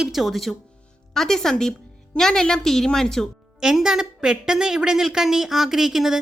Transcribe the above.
ചോദിച്ചു. അതെ സന്ദീപ്, ഞാനെല്ലാം തീരുമാനിച്ചു. എന്താണ് പെട്ടെന്ന് ഇവിടെ നിൽക്കാൻ നീ ആഗ്രഹിക്കുന്നത്?